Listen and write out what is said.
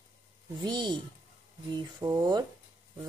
V. V for